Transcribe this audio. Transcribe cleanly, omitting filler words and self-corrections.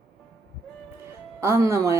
Anlamaya.